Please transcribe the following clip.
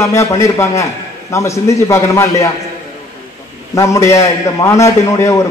பண்ணியிருப்பாங்க. நாம சிந்திச்சு பார்க்கணுமா இல்லையா? நம்முடைய இந்த மாநாட்டினுடைய ஒரு